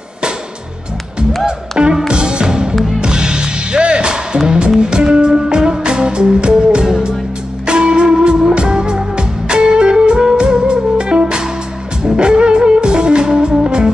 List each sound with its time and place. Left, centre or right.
1.4 s music: right